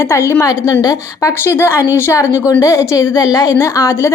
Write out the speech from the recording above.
തള്ളി മാറ്റുന്നുണ്ട്. പക്ഷെ ഇത് അനീഷ അറിഞ്ഞുകൊണ്ട് ചെയ്തതല്ല എന്ന് ആദില.